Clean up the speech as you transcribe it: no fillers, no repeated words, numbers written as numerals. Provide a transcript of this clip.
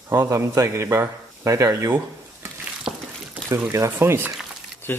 然后咱们再给里边来点油，最后给它封一下。接